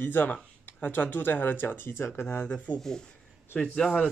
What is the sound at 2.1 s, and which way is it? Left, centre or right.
Speech, left.